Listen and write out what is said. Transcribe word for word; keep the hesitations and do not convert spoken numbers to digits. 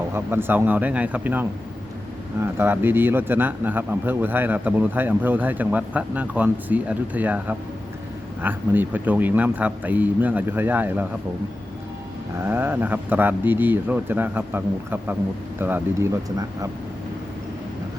ครับวันเสาร์เหงาได้ไงครับพี่น้อง อ่าตลาดดีๆโรจนะนะครับอำเภออุทัยนะครับตำบลอุทัยอำเภออุทัยจังหวัดพระนครศรีอยุธยาครับ อ่ะมื้อนี้พ่อโจงอีกน้ำทับตีเมืองอยุธยาอีกแล้วครับผม อ่านะครับตลาดดีๆโรจนะครับปักหมุดครับปักหมุดตลาดดีๆโรจนะครับ